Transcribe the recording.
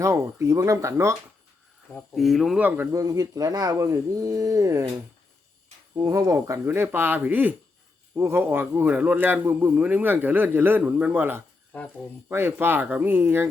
เฮาตีเบิ่งนำกันเนาะ ครับผม ตีรวมๆกันเบิ่งพิจารณาเบิ่งนี่ผู้เขาเว้ากันอยู่ในป่าพี่ดิผู้เขาออกอยู่น่ะรถแล่นบึ้มๆอยู่ในเมืองเจริญเจริญเหมือนแม่นบ่ล่ะ ครับผม ไฟฟ้าก็มีหยัง